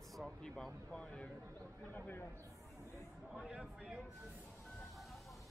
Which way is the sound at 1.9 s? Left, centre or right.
Left.